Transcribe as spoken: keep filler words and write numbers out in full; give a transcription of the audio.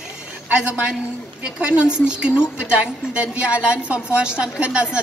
Also mein, wir können uns nicht genug bedanken, denn wir allein vom Vorstand können das